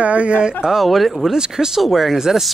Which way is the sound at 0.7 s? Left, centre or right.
Centre.